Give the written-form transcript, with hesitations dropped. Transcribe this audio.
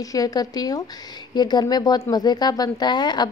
Share करती हूँ। ये घर में बहुत मज़े का बनता है। अब।